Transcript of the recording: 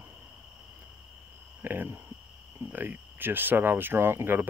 And they just said I was drunk and go to